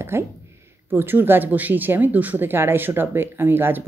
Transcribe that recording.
দেখাই। প্রচুর গাছ বসিয়েছি আমি, 200 থেকে 250 টবে আমি গাছ।